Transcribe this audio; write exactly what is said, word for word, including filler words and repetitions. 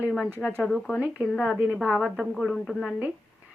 మంచిగా చదువుకొని కింద దీని భావార్థం కూడా ఉంటుందండి.